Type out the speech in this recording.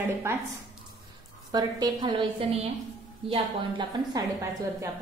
5.5. परत टेप हलवायचं नाही आहे. या पॉईंटला आपण 5.5 वरती आपण.